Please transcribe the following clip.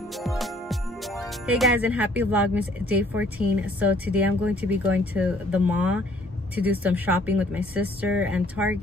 Hey guys, and happy Vlogmas day 14. So today I'm going to be going to the mall to do some shopping with my sister and Target.